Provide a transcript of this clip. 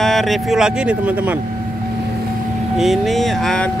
Review lagi nih teman-teman. Ini ada.